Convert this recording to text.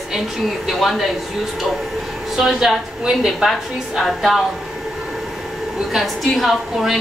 Entering is the one that is used up, so that when the batteries are down, we can still have current.